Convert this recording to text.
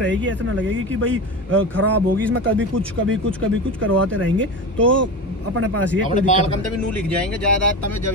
रहेगी, ऐसा ना लगेगी कि भाई खराब होगी। इसमें कभी कुछ कभी कुछ कभी कुछ करवाते रहेंगे, तो अपने पास ये अपने बाल कंधे भी नू लिख जाएंगे जायदाद तमें जब।